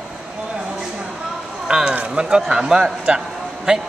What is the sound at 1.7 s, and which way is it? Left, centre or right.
A man's voice, centre.